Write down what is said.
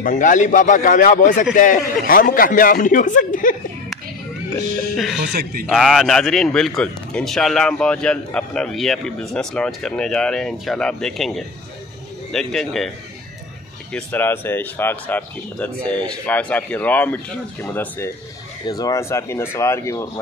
बंगाली बाबा कामयाब हो सकते हैं, हम कामयाब नहीं हो सकते। हो सकती। हाँ नाजरीन, बिल्कुल इंशाल्लाह हम बहुत जल्द अपना VIP business launch करने जा रहे हैं। इंशाल्लाह आप देखेंगे किस तरह से इशफाक साहब की मदद से, इशफाक साहब की रॉ मटेरियल की मदद से, रिजवान साहब की नसवार की।